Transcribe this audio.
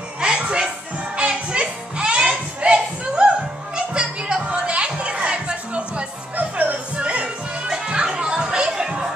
And twist, and twist, and twist. Woo! It's a beautiful day. I think it's time for us to go for a swim. Go for a little swim. Come on, Holly.